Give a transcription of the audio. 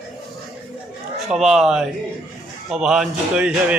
সবাই অবাঞ্ছিত হিসেবে।